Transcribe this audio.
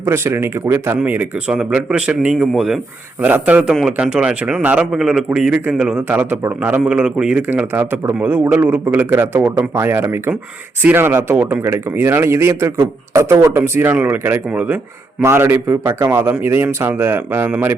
Pressure நீக்கக்கூடிய தன்மை இருக்குது. ஸோ அந்த பிளட் ப்ரெஷர் நீங்கும் போது அந்த ரத்த அழுத்தம் உங்களுக்கு கண்ட்ரோல் ஆயிடுச்சு அப்படின்னா நரம்புகள் இருக்கக்கூடிய இறுக்கங்கள் வந்து தளர்த்தப்படும். நரம்புகள் இருக்கக்கூடிய இறுக்கங்கள் தளர்த்தப்படும் போது உடல் உறுப்புகளுக்கு ரத்த ஓட்டம் பாய ஆரம்பிக்கும், சீரான ரத்த ஓட்டம் கிடைக்கும். இதனால் இதயத்திற்கு ரத்த ஓட்டம் சீரான அளவில் கிடைக்கும் பொழுது மாரடைப்பு, பக்கவாதம், இதயம் சார்ந்த அந்த மாதிரி